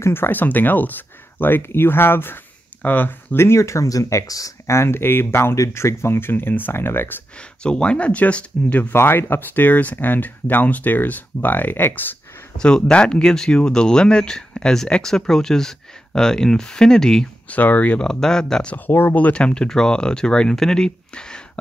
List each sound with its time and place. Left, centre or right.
0.0 s speech: left
3.3 s speech: left
4.6 s speech: left
7.3 s speech: centre
8.9 s speech: left
12.5 s speech: centre
17.5 s speech: left
18.0 s speech: centre
18.9 s speech: left; by 21.4 s centre